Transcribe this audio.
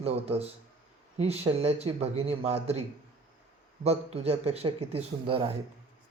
होतंस. ही शल्याची भगिनी माद्री बघ, तुझ्यापेक्षा किती सुंदर आहे.